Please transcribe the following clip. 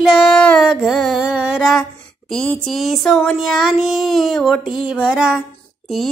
घरा, तिची सोन्यानी ओटी भरा. ती.